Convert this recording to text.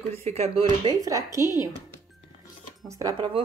O liquidificador é bem fraquinho. Vou mostrar pra